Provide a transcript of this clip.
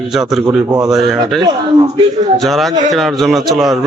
জাতের গরু পাওয়া যায় এই হাটে। যারা কেনার জন্য চলে আসবে।